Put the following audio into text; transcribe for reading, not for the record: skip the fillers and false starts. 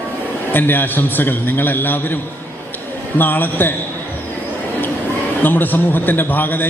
എന്റെ ആശംസകൾ. നിങ്ങളെല്ലാവരും നാളത്തെ നമ്മുടെ സമൂഹത്തിന്റെ ഭാഗത.